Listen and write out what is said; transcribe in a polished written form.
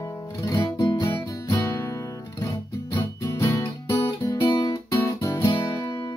(no speech)